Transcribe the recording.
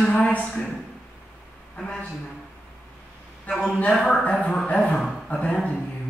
Your highest good. Imagine that. That will never, ever, ever abandon you.